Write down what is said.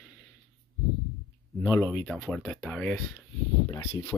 No lo vi tan fuerte esta vez. Brasil fue.